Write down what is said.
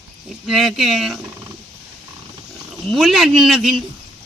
એટલે કે બોલ્યા જ નથી.